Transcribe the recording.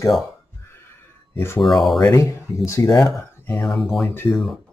Go. If we're all ready, you can see that. And I'm going to